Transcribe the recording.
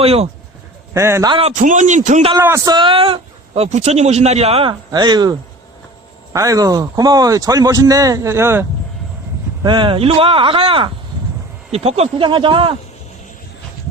예, 나가 부모님 등 달라왔어. 부처님 오신 날이야. 아이고, 아이고, 고마워. 절 멋있네. 예, 예, 일로 와, 아가야. 이 벚꽃 구경하자.